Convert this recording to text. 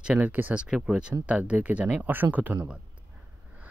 চ্যানেলকে সাবস্ক্রাইব করেছেন তাদেরকে জানাই অসংখ্য ধন্যবাদ।